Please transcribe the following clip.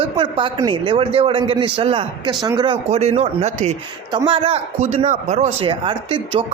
કોઈ પણ પાકની લેવડ દેવડ અંગેની સલાહ કે સંગ્રહખોરીનો નથી. તમારા ખુદના ભરોસે આર્થિક જોખમ.